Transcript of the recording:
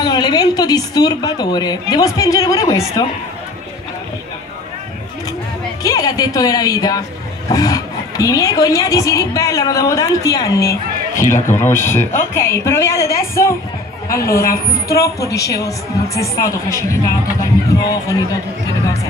Un elemento disturbatore. Devo spengere pure questo? Chi è che ha detto della vita? I miei cognati si ribellano dopo tanti anni. Chi la conosce? Ok, proviate adesso. Allora, purtroppo dicevo, non sei stato facilitato dai microfoni, da tutte le cose.